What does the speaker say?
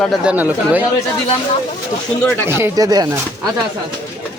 দেন না লক্ষ্মী ভাই। এটা দিলাম, খুব সুন্দর এটা। এইটা দেন না। আচ্ছা আচ্ছা।